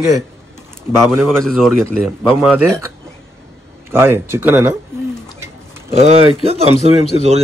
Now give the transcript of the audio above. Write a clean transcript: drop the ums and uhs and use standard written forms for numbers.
घे. बाबूने बघ कसे जोर घेतले. बाबू, मला देख, काय चिकन आहे ना? अय, क्या थम्सअप बिम्सअप जोर.